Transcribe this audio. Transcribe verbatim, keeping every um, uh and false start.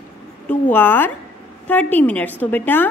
Two hour thirty minutes. तो बेटा।